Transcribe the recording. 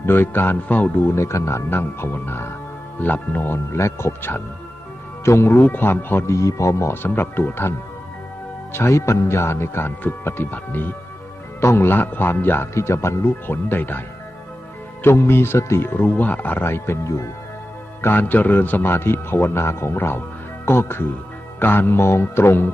โดยการเฝ้าดูในขณะนั่งภาวนา หลับนอนและขบฉัน จงรู้ความพอดีพอเหมาะสำหรับตัวท่าน ใช้ปัญญาในการฝึกปฏิบัตินี้ ต้องละความอยากที่จะบรรลุผลใดๆ จงมีสติรู้ว่าอะไรเป็นอยู่ การเจริญสมาธิภาวนาของเราก็คือการมองตรง